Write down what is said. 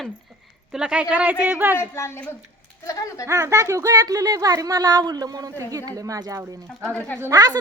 तुला काय करायचंय बघ. गळ्यातलं आणलंय बघ. तुला घालू का? हा, दाखव. गळ्यातलं लय भारी, मला आवडलं म्हणून ते घेतलं माझ्या आवडीने. अगं तुझं असं.